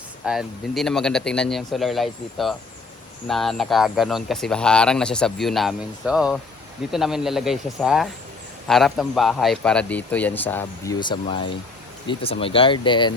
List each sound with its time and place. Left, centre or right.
0.3 s speech: centre